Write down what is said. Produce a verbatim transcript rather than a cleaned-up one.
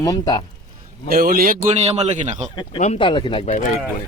મમતા. એ ઓલી એક ગુણી એમાં લખી નાખો. મમતા લખી નાખ ભાઈ, એક ગુણી.